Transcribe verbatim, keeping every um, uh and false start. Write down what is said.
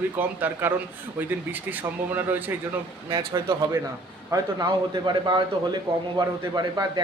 কম, তার কারণ ওই দিন বৃষ্টির সম্ভাবনা রয়েছে, এই জন্য ম্যাচ হয়তো হবে না, হয়তো নাও হতে পারে, বা হয়তো হলে কম ওভার হতে পারে, বা।